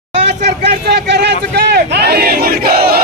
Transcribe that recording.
सरकारचं करायचं काय?